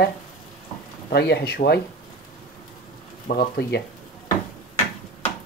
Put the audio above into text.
تريح شوي، بغطيها.